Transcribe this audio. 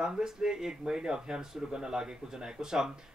कांग्रेसले एक महिने अभियान सुरु गर्न लागेको जनाएको छ।